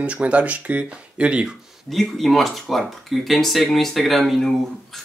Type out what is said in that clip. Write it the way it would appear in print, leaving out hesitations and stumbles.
Nos comentários que eu digo. Digo e mostro, claro, porque quem me segue no Instagram e no